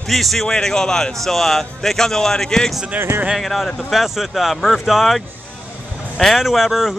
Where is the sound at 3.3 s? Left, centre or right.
Centre.